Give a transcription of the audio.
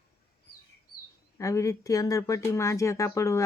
આવી રીતથી અંદર પટ્ટીમાં જે કાપડ.